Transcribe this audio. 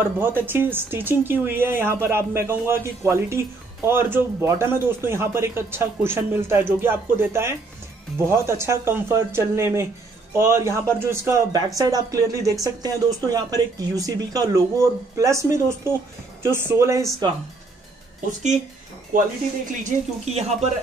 और बहुत अच्छी स्टिचिंग की हुई है यहाँ पर। आप मैं कहूँगा कि क्वालिटी और जो बॉटम है दोस्तों, यहाँ पर एक अच्छा कुशन मिलता है जो कि आपको देता है बहुत अच्छा कंफर्ट चलने में। और यहाँ पर जो इसका बैक साइड आप क्लियरली देख सकते हैं दोस्तों, यहाँ पर एक UCB का लोगो और प्लस में दोस्तों जो सोल है इसका, उसकी क्वालिटी देख लीजिए, क्योंकि यहाँ पर।